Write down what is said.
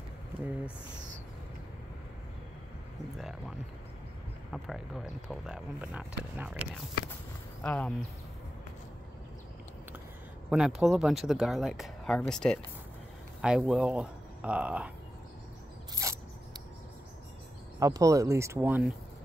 This, that one. I'll probably go ahead and pull that one, but not today, not right now. When I pull a bunch of the garlic, harvest it, I'll pull at least one.